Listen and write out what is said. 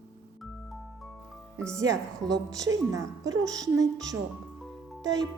Взяв хлопчина рушничок та й